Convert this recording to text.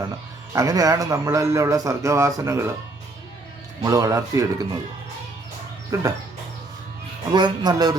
അങ്ങനെയാണ് നമ്മളിലുള്ള സർഗവാസനകൾ നമ്മൾ വളർത്തിയെടുക്കുന്നത് കേട്ടോ. അപ്പോൾ നല്ലൊരു.